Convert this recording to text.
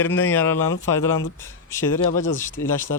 Elimden yararlanıp faydalanıp bir şeyler yapacağız işte. İlaçlar.